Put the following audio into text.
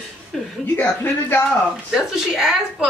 You got plenty of dogs. That's what she asked for.